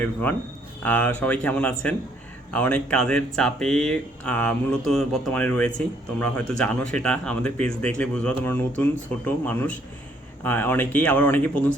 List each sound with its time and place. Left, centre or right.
0.0 s speech: centre